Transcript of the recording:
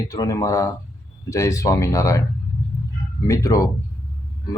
મિત્રોને મારા જય સ્વામિનારાયણ. મિત્રો.